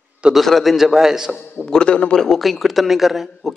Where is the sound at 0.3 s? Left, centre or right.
Centre.